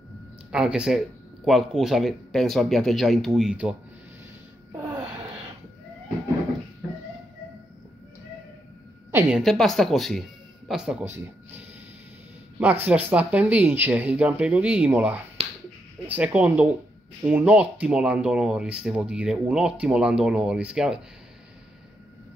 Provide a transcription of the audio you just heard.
Anche se qualcosa penso abbiate già intuito. E niente, basta così, basta così. Max Verstappen vince il Gran Premio di Imola. Secondo un ottimo Lando Norris, devo dire, un ottimo Lando Norris che ha